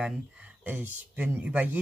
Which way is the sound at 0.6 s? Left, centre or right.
Centre.